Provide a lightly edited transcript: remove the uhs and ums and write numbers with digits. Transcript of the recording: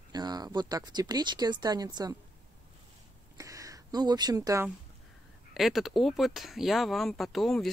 Вот так в тепличке останется. Ну, в общем-то, этот опыт я вам потом